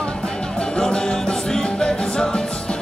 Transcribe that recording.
Rolling the sweet baby songs.